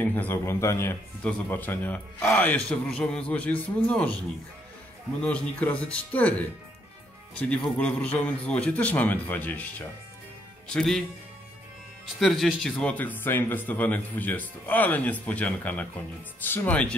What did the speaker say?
Piękne za oglądanie. Do zobaczenia. A, jeszcze w różowym złocie jest mnożnik. Mnożnik razy 4. Czyli w ogóle w różowym złocie też mamy 20. Czyli 40 zł z zainwestowanych 20. Ale niespodzianka na koniec. Trzymajcie.